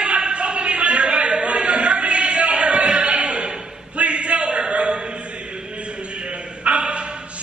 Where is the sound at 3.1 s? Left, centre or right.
Right.